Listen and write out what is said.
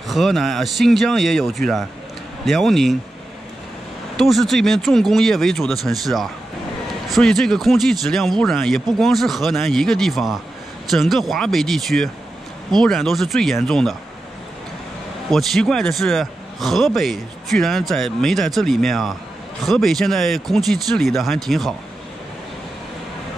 河南啊，新疆也有，居然，辽宁，都是这边重工业为主的城市啊。所以这个空气质量污染也不光是河南一个地方啊，整个华北地区污染都是最严重的。我奇怪的是，河北居然没在这里面啊！河北现在空气治理的还挺好。